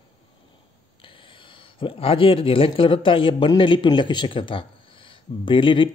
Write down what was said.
હવે આ જે હેલેન કેલર હતા એ બંને લિપિ લખી શકતા હતા, બ્રેલી.